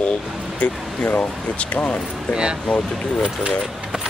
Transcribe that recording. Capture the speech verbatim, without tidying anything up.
It, you know, it's gone. They Yeah. don't know what to do after that.